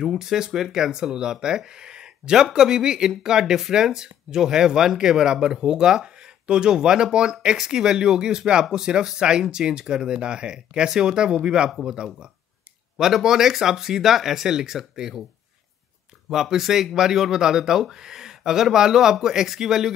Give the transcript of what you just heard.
Root से square cancel हो जाता है। जब कभी भी इनका डिफरेंस जो है 1 के बराबर होगा तो जो 1 अपॉन एक्स की वैल्यू होगी उसमें आपको सिर्फ साइन चेंज कर देना है। कैसे होता है वो भी मैं आपको बताऊंगा। 1 अपॉन एक्स आप सीधा ऐसे लिख सकते हो। वापस से एक बार और बता देता हूं, अगर मान लो आपको x की वैल्यू